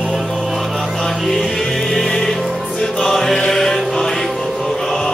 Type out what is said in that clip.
のあなたに伝えたいことが。